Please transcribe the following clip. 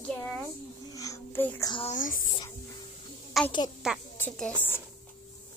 Again, because I get back to this.